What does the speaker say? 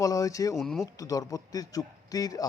বলা হয়েছে, উন্মুক্ত দরপত্রের চুক্তির।